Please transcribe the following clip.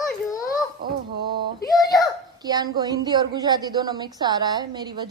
ओहो, कियान को हिंदी और गुजराती दोनों मिक्स आ रहा है मेरी वजह।